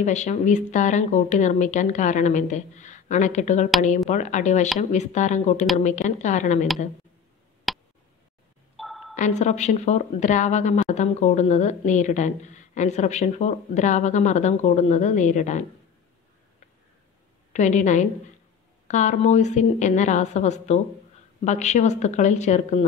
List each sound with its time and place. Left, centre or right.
0.0 s speech: left
7.7 s tick: centre
8.7 s a sound: centre
9.1 s speech: left
17.5 s a woman's voice: left